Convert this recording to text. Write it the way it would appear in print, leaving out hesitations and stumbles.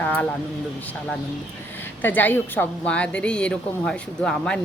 আনন্দ, বিশাল আনন্দ। তা যাই হোক, সব মায়েদেরই এরকম হয়, শুধু আমার।